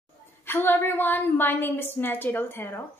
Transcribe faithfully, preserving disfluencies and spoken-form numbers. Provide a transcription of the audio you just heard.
Hello everyone, my name is Tonette Altero.